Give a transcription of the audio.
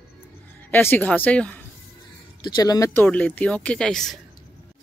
ऐसी घास है यो। तो चलो मैं तोड़ लेती हूँ। Okay guys.